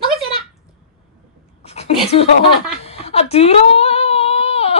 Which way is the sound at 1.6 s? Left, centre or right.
Left.